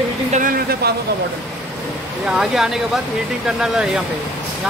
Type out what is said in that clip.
Heating tunnel में से पास होता वाटर। ये आगे आने के बाद हीटिंग टनल है यहाँ पे।